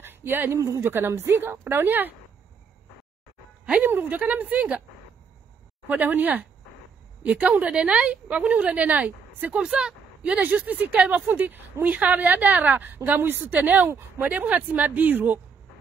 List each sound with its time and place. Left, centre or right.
0.0 s a sound: right
0.6 s speech: right
3.8 s a woman's voice: right
5.9 s a woman's voice: right
10.4 s a woman's voice: right